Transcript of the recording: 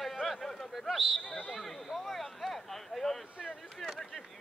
Don't worry, I'm there. Hey, yo, you see him, Ricky.